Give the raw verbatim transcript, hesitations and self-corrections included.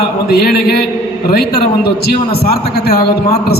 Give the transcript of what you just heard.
ಒಂದು ಏಳಿಗೆ, ರೈತರ ಒಂದು ಜೀವನ ಸಾರ್ಥಕತೆ ಆಗೋದು ಮಾತ್ರ.